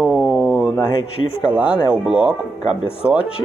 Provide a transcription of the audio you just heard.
Na retífica lá, né? O bloco, cabeçote.